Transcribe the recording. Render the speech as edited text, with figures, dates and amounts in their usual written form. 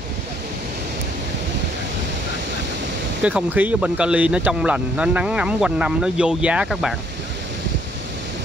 Cái không khí ở bên Cali nó trong lành, nó nắng ấm quanh năm, nó vô giá các bạn.